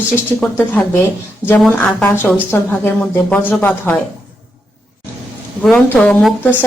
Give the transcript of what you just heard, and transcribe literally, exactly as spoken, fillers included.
সৃষ্টি করতে থাকবে, যেমন আকাশ ও স্থলভাগের মধ্যে বজ্রপাত হয়। গ্রন্থ মুক্তসর।